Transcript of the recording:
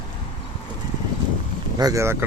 అలాగే అక్కడ.